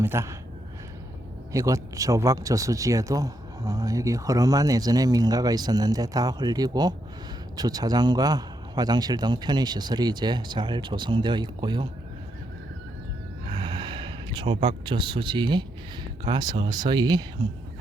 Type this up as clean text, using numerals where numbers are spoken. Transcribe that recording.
이곳 조박저수지에도 여기 허름한 예전에 민가가 있었는데 다 헐리고 주차장과 화장실 등 편의시설이 이제 잘 조성되어 있고요. 조박저수지가 서서히